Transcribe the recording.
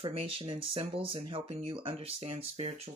Information and symbols and helping you understand spiritual.